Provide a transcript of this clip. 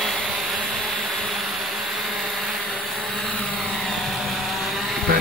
(no speech)